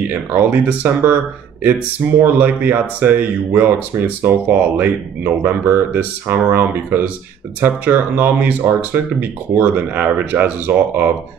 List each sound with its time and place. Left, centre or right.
0.1 s speech: right